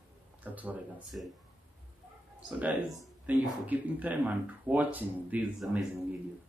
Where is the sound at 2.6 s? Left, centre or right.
Centre.